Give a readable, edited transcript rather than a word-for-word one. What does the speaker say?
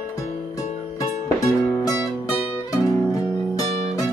(no speech)